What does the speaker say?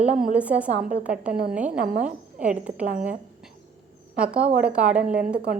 நல்லா முழுசாக சாம்பல் கட்டணுன்னே நம்ம எடுத்துக்கலாங்க. அக்காவோட கார்டன்லேருந்து கொண்டு.